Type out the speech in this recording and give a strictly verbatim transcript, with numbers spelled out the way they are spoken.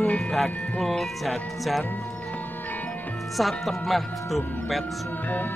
Bakul jajan satemah dompet suwung.